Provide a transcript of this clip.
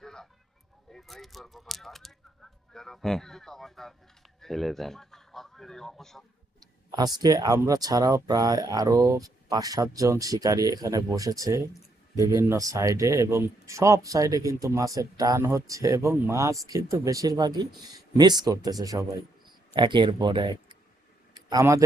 হ্যাঁ, ফেলে দেন। আজকে আমরা ছাড়াও প্রায় আরো 5-7 জন শিকারী এখানে বসেছে বিভিন্ন সাইডে, এবং সব সাইডে কিন্তু মাছের টান হচ্ছে এবং মাছ কিন্তু বেশিরভাগই মিস করতেছে সবাই একের পর এক। আমাদের।